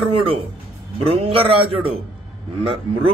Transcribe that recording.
భృంగరాజుడు.